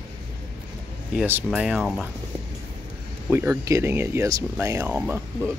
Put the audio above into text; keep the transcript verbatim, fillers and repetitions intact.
Yes, ma'am. We are getting it. Yes, ma'am. Look.